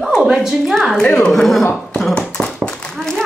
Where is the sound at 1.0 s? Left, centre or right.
Centre.